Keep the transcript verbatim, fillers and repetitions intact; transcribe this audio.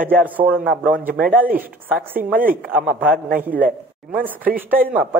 હજાર સોળના bronze medallist સાક્ષી મલિક આમાં ભાગ નહીં લે. વિમન્સ ફ્રીસ્ટાઇલમાં.